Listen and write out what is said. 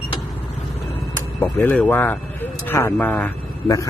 บอกได้เลยว่าผ่านมานะครับ